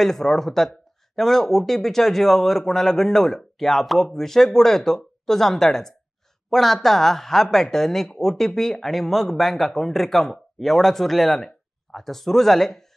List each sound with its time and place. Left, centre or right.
0.0 s speech: centre